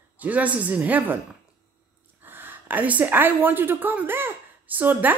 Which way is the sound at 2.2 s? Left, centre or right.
Right.